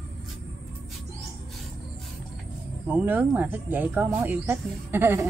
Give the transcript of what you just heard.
Ngủ nướng mà thức dậy có món yêu thích nữa.